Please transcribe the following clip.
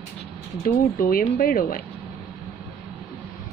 Do dou m by dou y.